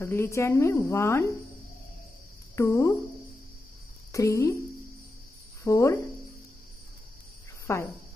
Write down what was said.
अगली चैन में 1 2 3 4 5।